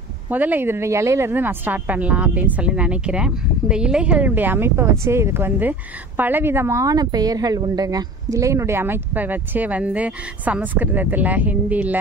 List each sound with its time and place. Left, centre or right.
0.3 s speech: right
0.7 s speech: right; by 4.3 s centre
4.4 s speech: right
6.8 s speech: right